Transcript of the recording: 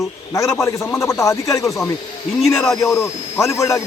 ನಗರ ಪಾಲಿಕೆ ಸಂಬಂಧಪಟ್ಟ ಅಧಿಕಾರಿಗಳು ಸ್ವಾಮಿ, ಇಂಜಿನಿಯರ್ ಆಗಿ ಅವರು ಕ್ವಾಲಿಫೈಡ್ ಆಗಿ.